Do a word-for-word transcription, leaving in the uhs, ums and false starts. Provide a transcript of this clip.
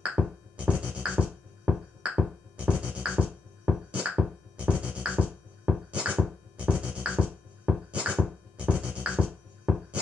(no speech)